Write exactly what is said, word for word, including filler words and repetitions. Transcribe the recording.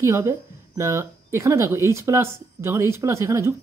কি হবে না, এখানে দেখো এইচ প্লাস, যখন এইচ প্লাস এখানে যুক্ত।